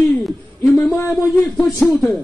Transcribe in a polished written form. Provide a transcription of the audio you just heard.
І ми маємо їх почути.